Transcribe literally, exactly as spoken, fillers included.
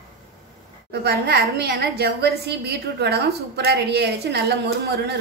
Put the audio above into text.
இப்போ பாருங்கள், அருமையான ஜவ்வரிசி பீட்ரூட் வடகம் சூப்பராக ரெடி ஆயிடுச்சு. நல்லா மொறு மொறுன்னு.